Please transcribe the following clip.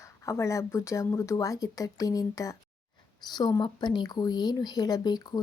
ಅವಳ ಭುಜ ಮೃದುವಾಗಿ ತಟ್ಟಿ ನಿಂತ. ಸೋಮಪ್ಪನಿಗೂ ಏನು ಹೇಳಬೇಕು.